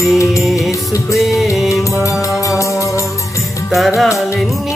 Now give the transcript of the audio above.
యేసు ప్రేమ. తరాలెన్ని.